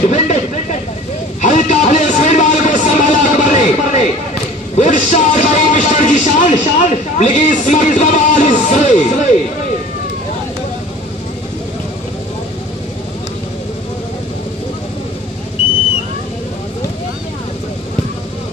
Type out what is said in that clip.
हल्का placement ball को संभाला अकबर ने। Good shot by mister Zeeshan, लेकिन इस मर्तबा बॉल is.